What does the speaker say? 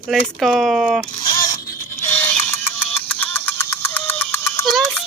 Let's go. Let's.